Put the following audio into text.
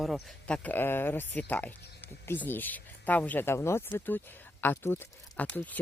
Так розцвітають. Тут пізніше. Там вже давно цвітуть, а тут.